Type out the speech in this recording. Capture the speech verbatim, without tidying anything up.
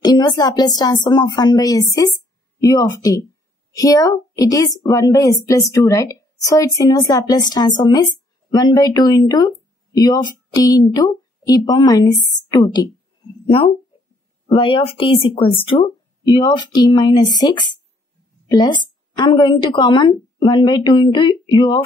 Inverse Laplace transform of one by s is u of t. Here it is one by s plus two, right? So its inverse Laplace transform is one by two into u of t into e power minus two t. Now y of t is equals to u of t minus six plus, I am going to common one by two into u of